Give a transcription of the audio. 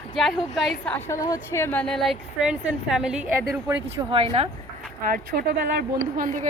যাই হোক গাইস, আসলে হচ্ছে মানে like friends and family, এদের উপরে কিছু হয় না। আর ছোটোবেলার বন্ধু বান্ধবের।